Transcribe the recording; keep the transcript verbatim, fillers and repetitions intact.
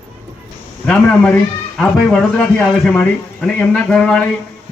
રામ રામ મારી. આ ભાઈ વડોદરાથી આવે છે મારી, અને એમના ઘરવાળી.